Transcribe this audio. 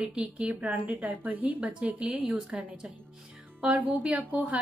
quality के branded diaper ही बच्चे के लिए यूज़ करने चाहिए और वो भी आपको हर